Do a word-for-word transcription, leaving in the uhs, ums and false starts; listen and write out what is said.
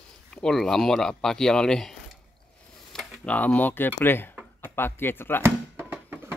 โอ้ลามอapa kia le lamo ke ple apa ke terak.